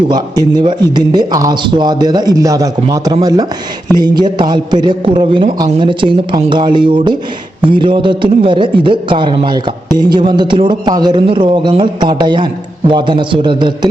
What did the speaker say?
എന്നിവ ഇതിൻ്റെ ആസ്വാദ്യത ഇല്ലാതാക്കും. മാത്രമല്ല, ലൈംഗിക താല്പര്യക്കുറവിനും അങ്ങനെ ചെയ്യുന്ന പങ്കാളിയോട് വിരോധത്തിനും വരെ ഇത് കാരണമായേക്കാം. ലൈംഗിക ബന്ധത്തിലൂടെ പകരുന്ന രോഗങ്ങൾ തടയാൻ വദനസുരതത്തിൽ